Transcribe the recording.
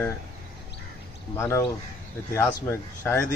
मानव इतिहास में शायद।